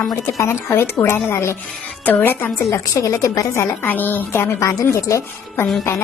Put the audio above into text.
त्यामुळे ते पॅनल हवेत उडायला लागले. तेवढ्यात आमचं लक्ष गेलं, ते बरं झालं आणि ते आम्ही बांधून घेतले, पण पॅनल.